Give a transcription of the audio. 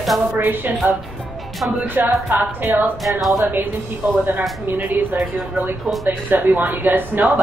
Celebration of kombucha, cocktails, and all the amazing people within our communities that are doing really cool things that we want you guys to know about.